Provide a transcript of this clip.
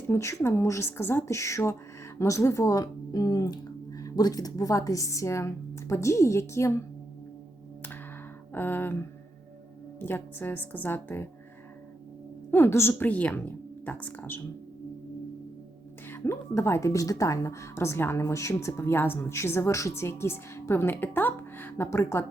Мечів нам може сказати, що, можливо, будуть відбуватись події, які, як це сказати, ну, дуже приємні, так скажемо. Ну, давайте більш детально розглянемо, з чим це пов'язано, чи завершиться якийсь певний етап, наприклад,